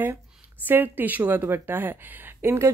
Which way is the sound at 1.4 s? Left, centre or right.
Right.